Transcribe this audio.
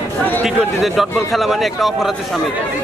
টি-20তে dot ball খেলা মানে একটা অপরাধের সামিল।